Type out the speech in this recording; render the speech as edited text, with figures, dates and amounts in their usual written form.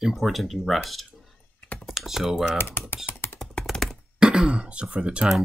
important in Rust. So, so for the time